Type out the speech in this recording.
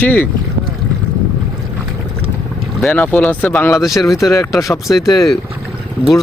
ঠিক। বেনাপোল হচ্ছে বাংলাদেশের ভিতরে একটা সবচেয়ে।